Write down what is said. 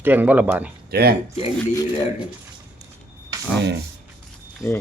แจ้งบ่ละบาดนี่ แจ้ง แจ้งดีแล้วนี่ นี่ นี่